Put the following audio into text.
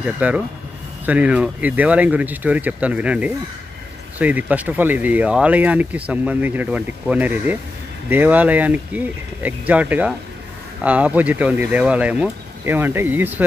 చెప్పారు. సో నేను ఈ దేవాలయం గురించి స్టోరీ చెప్తాను, వినండి. సో ఇది first of all ఇది ఆలయానికి సంబంధించినటువంటి కోనేరు. ఇది దేవాలయానికి ఎగ్జాక్ట్గా ఆపోజిట్ ఉంది దేవాలయము. ఏమంటే